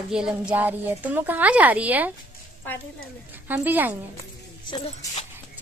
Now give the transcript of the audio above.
ये लोग जा रही है, तुम लोग कहाँ जा रही है? पानी लाने। हम भी जाएंगे। चलो।